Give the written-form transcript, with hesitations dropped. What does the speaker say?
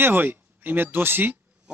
होई एहिमे दोषी।